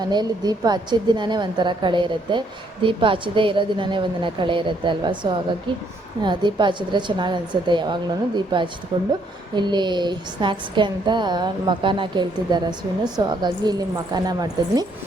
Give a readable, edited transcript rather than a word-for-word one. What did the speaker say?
ಮನೆಯಲ್ಲಿ ದೀಪ ಹಚ್ಚಿದ ದಿನವೇ ಒಂಥರ ಕಳೆ ಇರುತ್ತೆ, ದೀಪ ಹಚ್ಚದೇ ಇರೋ ದಿನವೇ ಒಂದಿನ ಕಳೆ ಇರುತ್ತೆ ಅಲ್ವಾ. ಸೊ ಹಾಗಾಗಿ ದೀಪ ಹಚ್ಚಿದ್ರೆ ಚೆನ್ನಾಗಿ ಅನಿಸುತ್ತೆ ಯಾವಾಗ್ಲೂ. ದೀಪ ಹಚ್ಕೊಂಡು ಇಲ್ಲಿ ಸ್ನ್ಯಾಕ್ಸ್ಗೆ ಅಂತ ಮಖಾನ ಕೇಳ್ತಿದ್ದಾರೆ ಅಶ್ವಿನು. ಸೊ ಹಾಗಾಗಿ ಇಲ್ಲಿ ಮಖಾನ ಮಾಡ್ತಾಯಿದ್ದೀನಿ.